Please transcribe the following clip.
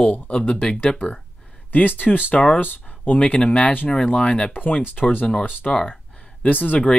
Of the Big Dipper. These two stars will make an imaginary line that points towards the North Star. This is a great